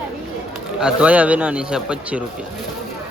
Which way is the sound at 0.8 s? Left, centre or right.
Centre.